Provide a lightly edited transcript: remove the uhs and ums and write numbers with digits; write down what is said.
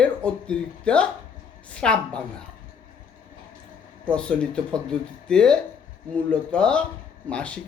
অতিরিক্ত স্রাব ভাঙা। প্রচলিত পদ্ধতিতে মূলত মাসিক।